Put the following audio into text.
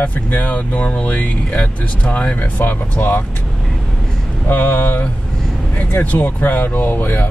Traffic now normally at this time at 5 o'clock. It gets all crowded all the way up.